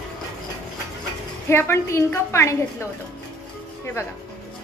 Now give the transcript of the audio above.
हे आपण 3 कप पाणी घेतलं होतं. हे बघा.